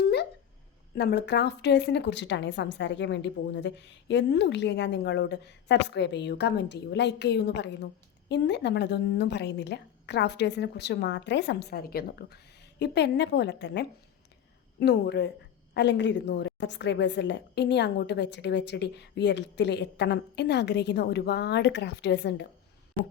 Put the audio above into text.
ഇന്ന് നമ്മൾ ക്രാഫ്റ്റേഴ്സിനെ കുറിച്ചിട്ടാണ് സംസാരിക്കാൻ വേണ്ടി പോകുന്നത്. എന്നുമില്ലേ ഞാൻ നിങ്ങളോട് സബ്സ്ക്രൈബ് ചെയ്യൂ, കമൻറ്റ് ചെയ്യൂ, ലൈക്ക് ചെയ്യൂ എന്ന് പറയുന്നു. ഇന്ന് നമ്മളതൊന്നും പറയുന്നില്ല, ക്രാഫ്റ്റേഴ്സിനെ കുറിച്ച് മാത്രമേ സംസാരിക്കുന്നുള്ളൂ. ഇപ്പം എന്നെ പോലെ തന്നെ 100 അല്ലെങ്കിൽ 200 സബ്സ്ക്രൈബേഴ്സുള്ള ഇനി അങ്ങോട്ട് വെച്ചടി വെച്ചടി ഉയരത്തിൽ എത്തണം എന്നാഗ്രഹിക്കുന്ന ഒരുപാട് ക്രാഫ്റ്റേഴ്സ് ഉണ്ട്.